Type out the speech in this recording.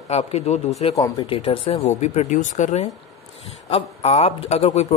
आपके दो दूसरे कॉम्पिटिटर्स हैं वो भी प्रोड्यूस कर रहे हैं। अब आप अगर कोई